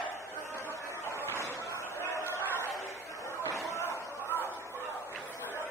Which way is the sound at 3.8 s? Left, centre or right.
Left.